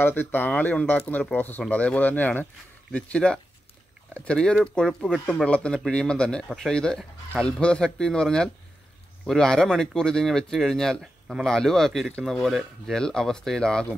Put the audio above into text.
കാലത്ത് ഈ താളി ഉണ്ടാക്കുന്നൊരു പ്രോസസ്സുണ്ട്. അതേപോലെ തന്നെയാണ് ഇത് ഇച്ചിരി ചെറിയൊരു കൊഴുപ്പ് കിട്ടും വെള്ളത്തിന് പിഴിയുമ്പം തന്നെ. പക്ഷേ ഇത് അത്ഭുത ശക്തി എന്ന് പറഞ്ഞാൽ ഒരു അരമണിക്കൂർ ഇതിങ്ങനെ വെച്ച് കഴിഞ്ഞാൽ നമ്മൾ അലുവാക്കി ഇരിക്കുന്ന പോലെ ജെൽ അവസ്ഥയിലാകും.